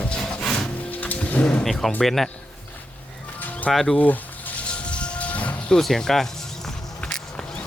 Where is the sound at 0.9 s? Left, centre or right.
Left.